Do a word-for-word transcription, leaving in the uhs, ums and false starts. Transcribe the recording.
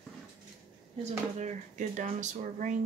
Here's another good dinosaur ring.